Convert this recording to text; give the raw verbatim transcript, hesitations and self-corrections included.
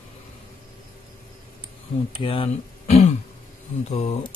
Kemudian untuk